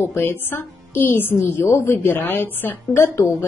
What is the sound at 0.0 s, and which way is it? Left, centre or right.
Speech, left.